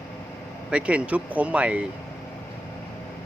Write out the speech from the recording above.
ไปเข็นชุบโคมใหม่